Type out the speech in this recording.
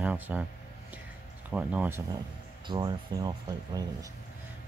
Now, so it's quite nice. I'm about to dry everything off, hopefully. That was.